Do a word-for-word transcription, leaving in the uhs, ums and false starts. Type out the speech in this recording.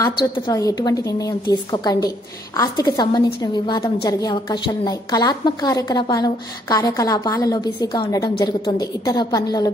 ఆతృతతో ఎటువంటి నిర్ణయం తీసుకోకండి. ఆస్తికి సంబంధించిన వివాదం జరిగే అవకాశాలున్నాయి. కళాత్మక కార్యకలాపాలు కార్యకలాపాలలో బిజీగా ఉండడం జరుగుతుంది. ఇతర పనులలో.